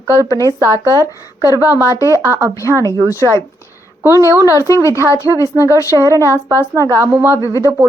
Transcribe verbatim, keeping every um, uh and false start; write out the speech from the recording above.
સંકલ્પને સાકાર કરવા માટે આ અભિયાન યોજાયું. કુલ નેવું નર્સિંગ વિદ્યાર્થીઓ વિસનગર શહેર અને આસપાસના ગામોમાં વિવિધ.